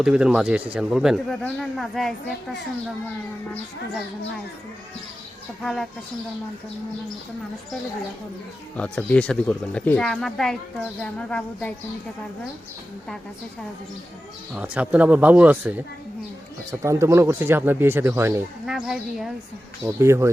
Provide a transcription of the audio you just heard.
প্রতিবেদন মাঝে এসেছেন বলবেন? প্রতিবেদনের মাঝে আইছে একটা সুন্দর মনের মানুষ খোঁজার জন্য আইছে, তো ভালো একটা সুন্দর মনের মতো মানুষ পেলে বিয়ে করবো। আচ্ছা, বিয়ে শাদী করবেন নাকি? যে আমার দায়িত্ব, যে আমার বাবুর দায়িত্ব নিতে পারবে, তার কাছে সারা জীবন থাকবো। আচ্ছা, আপনার আবার বাবু আছে? হ্যাঁ। আচ্ছা, তো আমি তো মনে করছি যে আপনার বিয়ে শাদী হয়নি। না ভাই, বিয়ে হয়েছে। ও, বিয়ে হয়েছে।